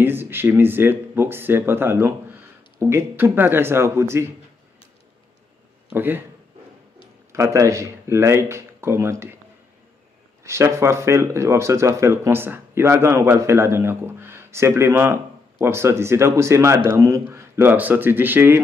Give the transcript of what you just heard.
Chemizèt, boksè, pantalon. Ou gen tout bagay sa yo pou di. Ok? Pataje, like, kòmante. Chak fwa fè l, w ap sòti w ap fè l konsa. Li pa gen anyen ou pral fè ladan l ankò. Senpleman, w ap sòti. Se tankou se madanm ou, lè w ap sòti di cheri.